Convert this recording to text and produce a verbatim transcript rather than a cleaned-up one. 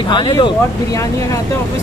खाने दो। बहुत बिरयानी खाते हैं ऑफिस।